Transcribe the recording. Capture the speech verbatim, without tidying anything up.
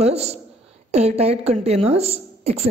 Airtight containers, et cetera.